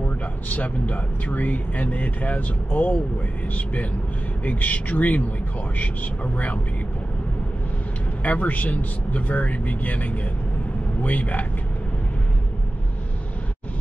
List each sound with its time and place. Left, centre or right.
0.6 s speech: left
4.5 s speech: left
8.2 s speech: left